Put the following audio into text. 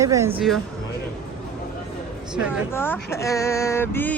Benziyor. Şöyle. Bir.